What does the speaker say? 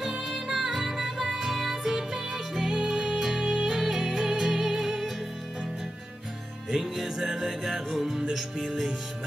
Ihn an, aber er sieht mich nicht. In geselliger Runde spiel ich.